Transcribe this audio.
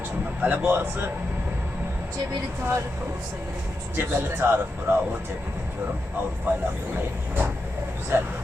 Çanakkale Boğazı, Cebeli Tarık olsa gerek üçüncüsü de. Cebeli Tarık, bravo, tebrik ediyorum. Avrupa ile Afrika'yı. Güzel.